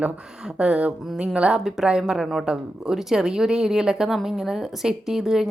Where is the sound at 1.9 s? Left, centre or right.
Centre.